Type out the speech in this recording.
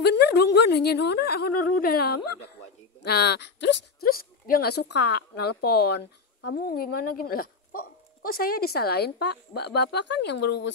Bener dong gue nanyain honor, honor lu udah lama. Udah kewajiban. Nah, terus dia nggak suka, nelpon. Kamu gimana gimana? Lah, kok saya disalahin, Pak? Bapak kan yang berhubung.